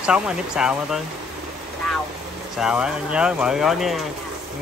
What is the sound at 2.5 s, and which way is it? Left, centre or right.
Speech, centre.